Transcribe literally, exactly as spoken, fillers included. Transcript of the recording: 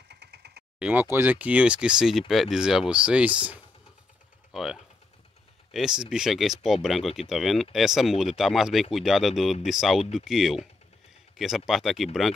Tem uma coisa que eu esqueci de dizer a vocês. Olha, esses bichos aqui, esse pó branco aqui, tá vendo? Essa muda tá mais bem cuidada do, de saúde do que eu. Que essa parte aqui branca.